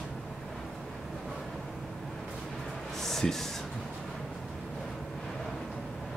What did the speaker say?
6.